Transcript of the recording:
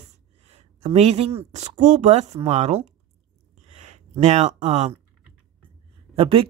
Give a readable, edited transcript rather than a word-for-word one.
Amazing school bus model. Now, a big